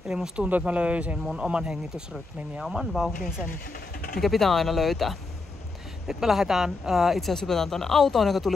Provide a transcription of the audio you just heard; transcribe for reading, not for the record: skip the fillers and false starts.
Eli musta tuntuu, että mä löysin mun oman hengitysrytmin ja oman vauhdin sen, mikä pitää aina löytää. Nyt me lähdetään, itse asiassa hypätään tuonne autoon, joka tuli.